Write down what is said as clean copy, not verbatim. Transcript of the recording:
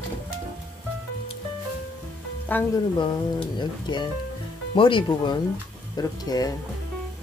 빵두릅은 이렇게 머리 부분 이렇게.